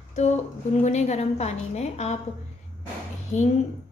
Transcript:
तो गुनगुने गर्म पानी में आप हींग।